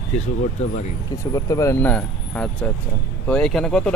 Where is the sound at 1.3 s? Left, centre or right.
Centre.